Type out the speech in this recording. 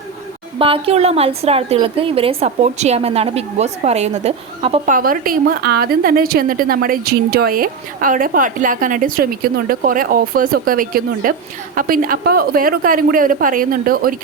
ബാക്കിയുള്ള മത്സരാർത്ഥികൾക്ക് ഇവരെ സപ്പോർട്ട് ചെയ്യാമെന്നാണ് ബിഗ് ബോസ് പറയുന്നത്. അപ്പോൾ പവർ ടീം ആദ്യം തന്നെ ചെന്നിട്ട് നമ്മുടെ ജിന്റോയെ അവരുടെ പാട്ടിലാക്കാനായിട്ട് ശ്രമിക്കുന്നുണ്ട്. കുറേ ഓഫേഴ്സൊക്കെ വെക്കുന്നുണ്ട്. അപ്പോൾ വേറൊരു കാര്യം കൂടി അവർ പറയുന്നുണ്ട്. ഒരിക്കലും.